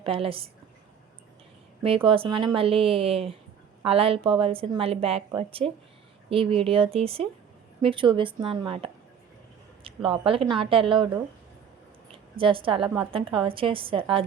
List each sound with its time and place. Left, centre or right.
0.0 s a woman's voice: right
2.0 s a woman's voice: right
12.4 s a woman's voice: right